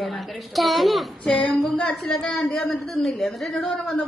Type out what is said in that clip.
ചേമ്പും കാച്ചിലൊക്കെ ആന്റി വന്നിട്ട് തിന്നില്ലേ? എന്നിട്ട് എന്നോട് പറഞ്ഞു വന്ന്.